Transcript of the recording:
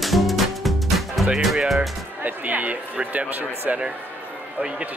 So here we are at the Redemption Center. Oh, you get to